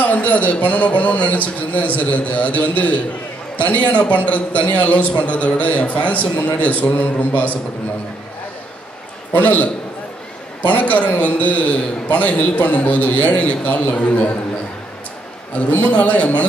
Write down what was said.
வந்து அதை பண்ணணும் பண்ணணும்னு நினச்சிட்டு இருந்தேன். சரி, அது வந்து தனியாக நான் பண்ணுறது, தனியாக அலௌன்ஸ் பண்ணுறதை விட என் ஃபேன்ஸு முன்னாடி அதை சொல்லணும்னு ரொம்ப ஆசைப்பட்டிருந்தாங்க. ஒன்றும் இல்லை, பணக்காரங்க வந்து பணம் ஹெல்ப் பண்ணும்போது ஏழைங்க காலில் விழுவாங்கல்ல, அது ரொம்ப நாளாக என் மனசு.